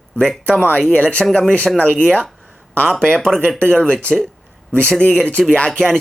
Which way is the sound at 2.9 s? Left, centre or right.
Centre.